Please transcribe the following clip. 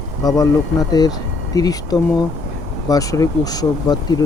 বাবা লোকনাথের 30তম বাৎসরিক উৎসব বা।